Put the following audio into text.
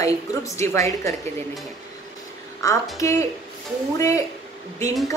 5 groups divide करके देने हैं। आपके पूरे दिन का।